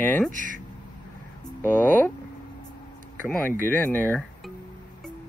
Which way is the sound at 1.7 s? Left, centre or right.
Centre.